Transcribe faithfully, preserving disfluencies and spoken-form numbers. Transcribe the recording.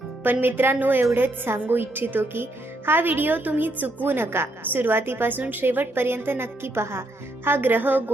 पण मित्रांनो, एवढेच सांगू इच्छितो की हा व्हिडिओ तुम्ही चुकवू नका, सुरुवातीपासून शेवटपर्यंत नक्की पहा. हा ग्रह.